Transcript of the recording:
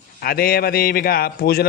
అదేవదేవిగా పూజలు.